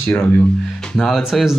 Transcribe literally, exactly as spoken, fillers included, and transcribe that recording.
Robił. No ale co jest